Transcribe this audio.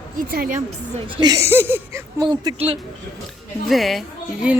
İtalyan pizza. Mantıklı. Ve yine